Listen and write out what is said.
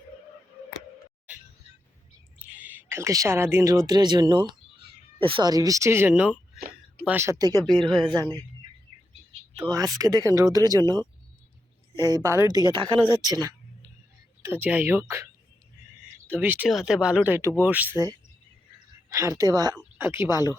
কালকে সারাদিন রৌদ্রের জন্য, সরি বৃষ্টির জন্য বাসার থেকে বের হয়ে জানে। তো আজকে দেখেন রৌদ্রের জন্য এই বালুর দিকে তাকানো যাচ্ছে না। তো যাই হোক, তো বৃষ্টি হতে বালুটা একটু বসছে, হাঁটতে বা আর কি ভালো।